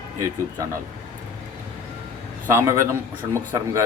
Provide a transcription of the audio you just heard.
YouTube channel. Samavedam Shanmukha Sharma గారి.